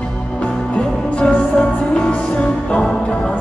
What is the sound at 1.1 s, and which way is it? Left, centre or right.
Music, centre.